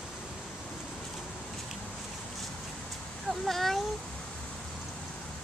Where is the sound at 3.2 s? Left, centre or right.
Centre.